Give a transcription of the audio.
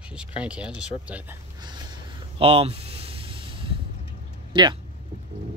She's cranky. I just ripped it. Yeah.